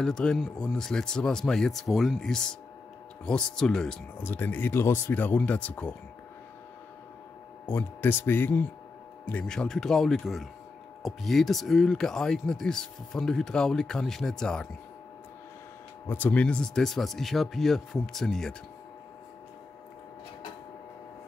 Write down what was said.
Drin und das Letzte, was wir jetzt wollen, ist Rost zu lösen, also den Edelrost wieder runter zu kochen. Und deswegen nehme ich halt Hydrauliköl. Ob jedes Öl geeignet ist von der Hydraulik, kann ich nicht sagen. Aber zumindest das, was ich habe hier, funktioniert.